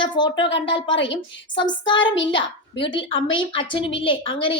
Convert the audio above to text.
Photo കണ്ടാൽ പറയും സംസ്കാരമില്ല, വീട്ടിൽ അമ്മയും അച്ഛനുമില്ലേ, അങ്ങനെ.